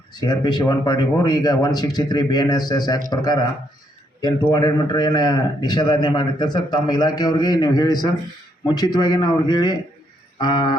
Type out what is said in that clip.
CrPC 144, ಈಗ 163 BNSS Act ಪ್ರಕಾರ ಏನು 200 ಮೀಟ್ರ್ ಏನು ನಿಷೇಧಾಜ್ಞೆ ಮಾಡಿರ್ತಾರೆ ಸರ್. ತಮ್ಮ ಇಲಾಖೆಯವ್ರಿಗೆ ನೀವು ಹೇಳಿ ಸರ್, ಮುಂಚಿತವಾಗಿ ನಾವು ಅವ್ರಿಗೆ ಹೇಳಿ.